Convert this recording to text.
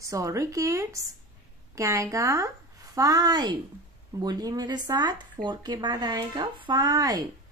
Sorry kids, क्या आएगा? 5। बोलिए मेरे साथ, 4 के बाद आएगा 5।